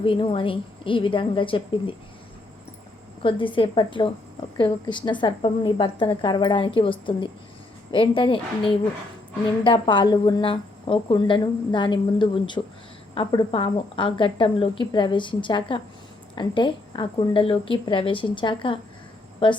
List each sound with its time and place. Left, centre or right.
0.0 s a woman's voice: left
3.2 s a woman's voice: left